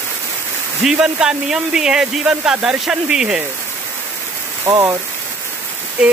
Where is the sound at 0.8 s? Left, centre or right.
Centre.